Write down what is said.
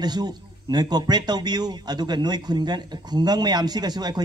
ꯅꯣꯏ ꯀꯣꯑꯣꯄꯔꯦꯠ ꯇꯧꯕꯤꯌꯨ, ꯑꯗꯨꯒ ꯅꯣꯏ ꯈꯨꯡꯒꯪ ꯃꯌꯥꯝꯁꯤꯒꯁꯨ ꯑꯩꯈꯣꯏ꯫